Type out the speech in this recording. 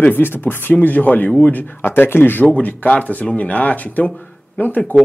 Previsto por filmes de Hollywood, até aquele jogo de cartas Illuminati. Então, não tem como.